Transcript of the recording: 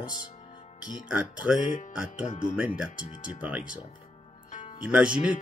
Qui a trait à ton domaine d'activité, par exemple. Imaginez.